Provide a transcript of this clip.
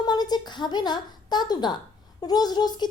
মানে যে খাবে না তা তো না, রোজ রোজ কি।